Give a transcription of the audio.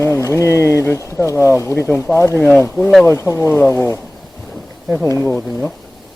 무늬를 치다가 물이 좀 빠지면 볼락을 쳐보려고 해서 온 거거든요.